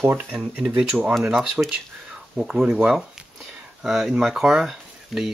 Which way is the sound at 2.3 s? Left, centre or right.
Centre.